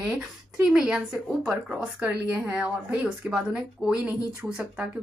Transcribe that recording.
3 million से ऊपर cross कर लिए हैं और भाई उसके बाद उन्हें कोई नहीं छू सकता।